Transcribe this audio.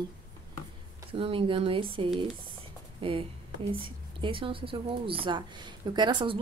Se não me engano, esse é esse. É, esse eu não sei se eu vou usar. Eu quero essas